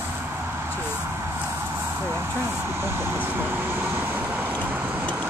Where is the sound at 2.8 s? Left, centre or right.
Right.